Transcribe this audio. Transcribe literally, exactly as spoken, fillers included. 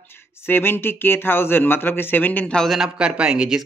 Seventy के thousand मतलब कि सेवेंटीन थाउजेंड आप कर पाएंगे, जिस।